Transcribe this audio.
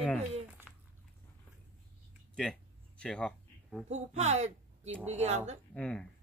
ကဲ ဆဲးခီ. ဖုဖး